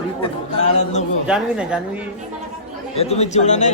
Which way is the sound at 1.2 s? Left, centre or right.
Centre.